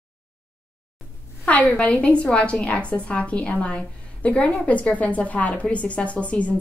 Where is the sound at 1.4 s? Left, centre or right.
Left.